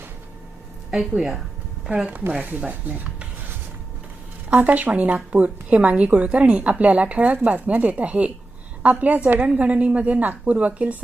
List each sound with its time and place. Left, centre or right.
0.9 s speech: centre
2.6 s a sound: right
4.4 s a woman's voice: right